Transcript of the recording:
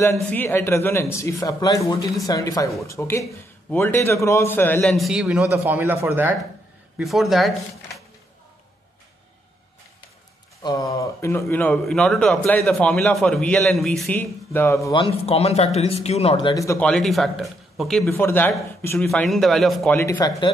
And C at resonance if applied voltage is 75 volts. Okay, voltage across L and C, we know the formula for that. Before that, in order to apply the formula for VL and VC, the one common factor is Q naught, that is the quality factor. Okay, before that we should be finding the value of quality factor.